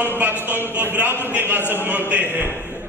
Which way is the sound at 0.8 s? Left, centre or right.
Right.